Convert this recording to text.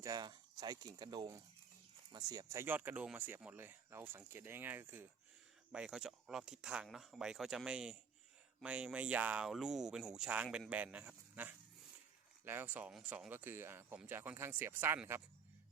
จะใช้กิ่งกระโดง มาเสียบใช้ยอดกระโดงมาเสียบหมดเลย เราสังเกตได้ง่ายก็คือ ใบเขาจะออกรอบทิศทางเนาะใบเขาจะไม่ยาวลู่เป็นหูช้างแบนๆนะครับนะ แล้วสองก็คือผมจะค่อนข้างเสียบสั้นครับ